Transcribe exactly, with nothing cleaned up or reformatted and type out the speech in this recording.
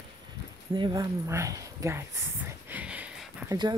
Never mind, guys. I just.